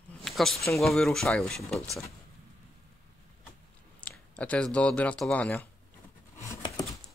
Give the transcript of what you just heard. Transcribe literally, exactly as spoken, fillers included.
Kosz sprzęgłowy, ruszają się bolce. A to jest do odratowania.